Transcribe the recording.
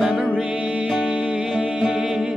Memory.